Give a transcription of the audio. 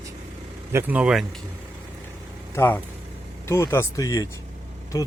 Як новенький. Так, тут стоїть. Тут.